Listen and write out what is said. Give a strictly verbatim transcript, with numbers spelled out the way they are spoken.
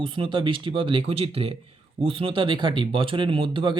উষ্ণতা বৃষ্টিপাত লেখচিত্রে উষ্ণতা রেখাটি বছরের মধ্যভাগে।